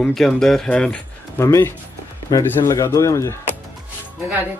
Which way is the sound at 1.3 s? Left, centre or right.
Left.